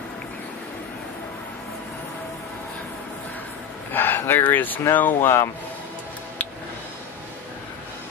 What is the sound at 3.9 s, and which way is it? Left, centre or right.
Speech, left.